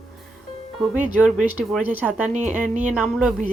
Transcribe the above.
খুবই জোর বৃষ্টি পড়েছে, ছাতা নিয়ে নামলো ভিজে।